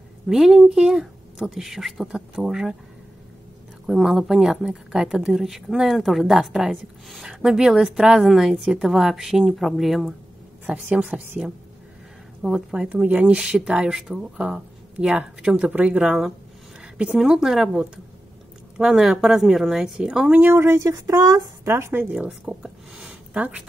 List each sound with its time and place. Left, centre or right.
0.3 s speech: centre
3.8 s speech: centre
7.2 s speech: centre
10.7 s speech: right
12.4 s speech: centre
13.0 s speech: right
16.0 s speech: centre
16.8 s a sound: centre
17.3 s speech: centre
20.5 s a woman's voice: right
22.5 s speech: centre
23.0 s a sound: right